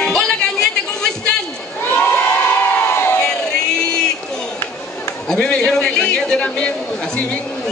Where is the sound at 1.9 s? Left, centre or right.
Left.